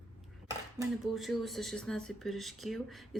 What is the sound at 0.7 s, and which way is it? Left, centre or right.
Speech, centre.